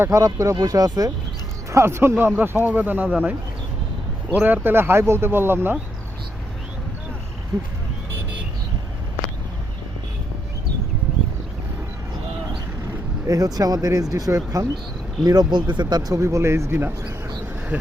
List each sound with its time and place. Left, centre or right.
0.0 s speech: right
1.7 s speech: right
4.4 s speech: right
13.2 s speech: right
15.2 s speech: right
16.2 s speech: right